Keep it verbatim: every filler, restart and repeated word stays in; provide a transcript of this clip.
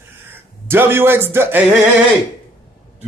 W X W, hey, hey, hey, hey.